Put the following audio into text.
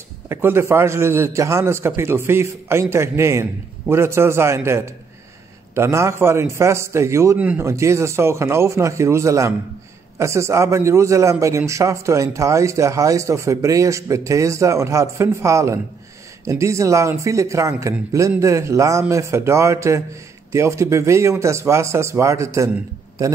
Ekj well de Varsch läsen ut Johanes Kapitel 5, 1 derch 9, wua daut soo sajen deit: Danach war ein Fest der Juden und Jesus zog hinauf nach Jerusalem. Es ist aber in Jerusalem bei dem Schaftor ein Teich, der heißt auf Hebräisch Bethesda und hat fünf Hallen. In diesen lagen viele Kranken, Blinde, Lahme, Verdorrte, die auf die Bewegung des Wassers warteten. Denn